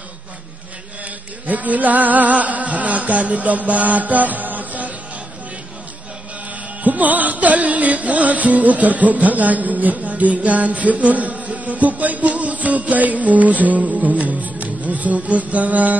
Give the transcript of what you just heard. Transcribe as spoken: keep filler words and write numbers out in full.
Léegi laa xanaa kaani domba tax ku moo dolli moo suukar ko kangañ ñëpp di ngaan fi nun ku koy buusu kay muusu ko muusu muusu Mustafa.